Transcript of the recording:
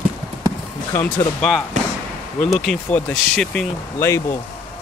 We come to the box. We're looking for the shipping label.